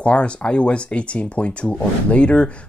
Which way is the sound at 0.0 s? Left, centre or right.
Left.